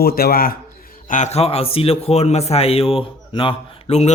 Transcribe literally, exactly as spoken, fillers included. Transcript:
แต่ว่าอ่าเขาเอาซิลิโคนมาใส่อยู่เนาะลุง